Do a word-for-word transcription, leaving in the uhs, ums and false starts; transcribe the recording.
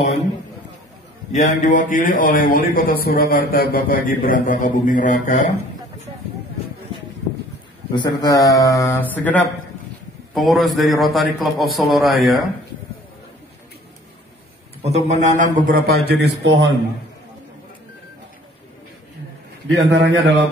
Yang diwakili oleh Wali Kota Surakarta Bapak Gibran Rakabuming Raka beserta segenap pengurus dari Rotary Club of Soloraya untuk menanam beberapa jenis pohon. Di antaranya adalah